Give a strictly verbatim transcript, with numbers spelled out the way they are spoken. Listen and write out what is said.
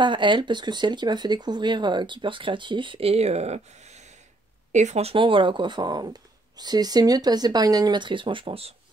Par elle, parce que c'est elle qui m'a fait découvrir euh, Keepers Creatif et, euh, et franchement voilà quoi, enfin c'est mieux de passer par une animatrice, moi je pense.